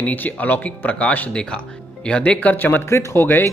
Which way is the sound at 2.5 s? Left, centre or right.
Left.